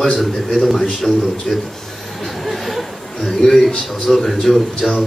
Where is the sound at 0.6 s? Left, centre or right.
Centre.